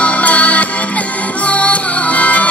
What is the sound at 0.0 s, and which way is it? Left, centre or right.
Music, left.